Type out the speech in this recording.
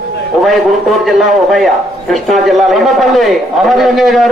ఉభయ గుంటూరు జిల్లా, ఉభయ కృష్ణా జిల్లా. కొండపల్లి అమరలింగయ్య గారు.